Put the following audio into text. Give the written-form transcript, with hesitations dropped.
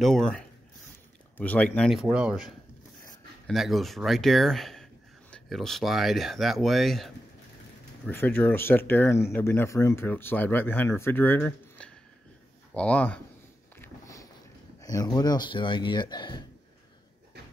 Door was like $94. And that goes right there. It'll slide that way. Refrigerator will sit there and there'll be enough room for it to slide right behind the refrigerator. Voila. And what else did I get?